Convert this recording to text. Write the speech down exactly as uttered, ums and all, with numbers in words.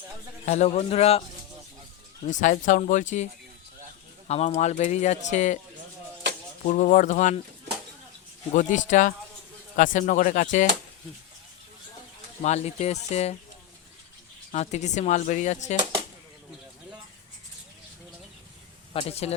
Hello বন্ধুরা, আমি সাহেব সাউন্ড বলছি। আমার মাল বেরিয়ে যাচ্ছে পূর্ব বর্ধমান গদিশটা কাসেমনগরের কাছে। মাল নিতে এসছে। আমার তিরিশে মাল বেরিয়ে যাচ্ছে। পার্টির ছেলে।